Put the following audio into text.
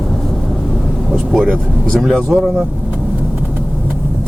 Ось поряд земля зорана.